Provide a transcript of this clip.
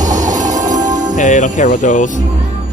Hey, I don't care about those.